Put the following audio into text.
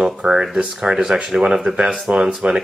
Card. This card is actually one of the best ones when it